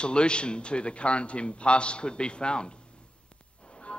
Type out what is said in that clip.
Solution to the current impasse could be found.